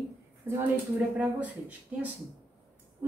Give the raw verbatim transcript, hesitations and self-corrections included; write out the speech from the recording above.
Fazer uma leitura para vocês. Tem assim.